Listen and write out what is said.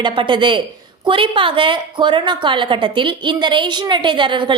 குறிப்பாக கொரோனா காலகட்டத்தில் இந்த ரேஷன் அட்டைதாரர்கள்.